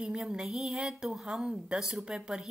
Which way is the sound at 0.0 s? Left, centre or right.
Centre.